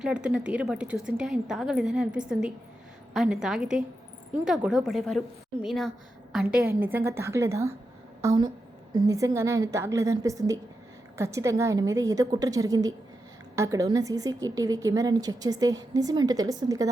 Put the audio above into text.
మాట్లాడుతున్న తీరు బట్టి చూస్తుంటే ఆయన తాగలేదని అనిపిస్తుంది. ఆయన తాగితే ఇంకా గొడవ పడేవారు. మీనా, అంటే ఆయన నిజంగా తాగలేదా? అవును, నిజంగానే ఆయన తాగలేదనిపిస్తుంది. ఖచ్చితంగా ఆయన మీద ఏదో కుట్ర జరిగింది. అక్కడ ఉన్న సీసీటీవీ కెమెరాని చెక్ చేస్తే నిజమేంటో తెలుస్తుంది కదా.